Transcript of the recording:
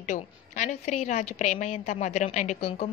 2, Anusri Raju Prema Entha Madhuram and Kumkum.